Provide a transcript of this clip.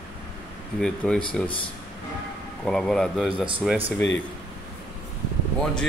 Diretor e seus colaboradores da Suécia Veículo. Bom dia.